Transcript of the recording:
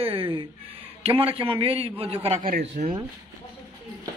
केमा ना केमा मेरी जो करा करे छे।